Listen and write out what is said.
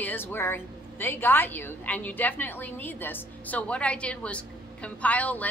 Where they got you, and you definitely need this. So what I did was compile